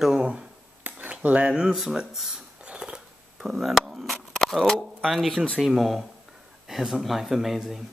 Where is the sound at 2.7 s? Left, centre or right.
Centre.